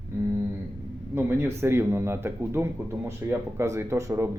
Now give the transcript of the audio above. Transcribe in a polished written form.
Ну, мені все рівно на таку думку, тому що я показую те, що роблю.